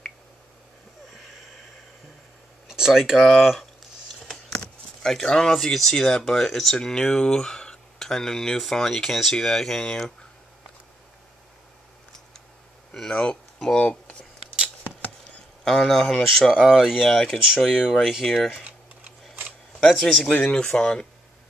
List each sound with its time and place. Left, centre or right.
1.1 s a sound: centre
2.7 s speech: centre
4.6 s speech: centre
13.1 s speech: centre
15.6 s speech: centre
17.1 s speech: centre
17.6 s speech: centre
18.2 s speech: centre
19.9 s speech: centre